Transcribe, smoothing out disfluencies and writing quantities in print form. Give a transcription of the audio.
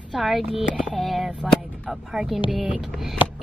Target has like a parking deck.